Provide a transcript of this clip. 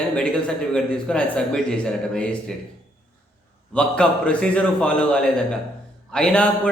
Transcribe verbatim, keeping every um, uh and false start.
Medical certificate తీసుకొని అది submit చేశారట మేజిస్ట్రేట్కి. ఒక్క ప్రొసీజరు ఫాలో కాలేదట. అయినా కూడా.